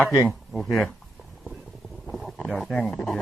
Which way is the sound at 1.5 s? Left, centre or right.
Centre.